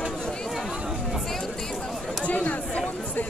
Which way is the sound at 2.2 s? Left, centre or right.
Left.